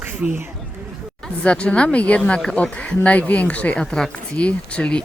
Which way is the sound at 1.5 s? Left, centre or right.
Left.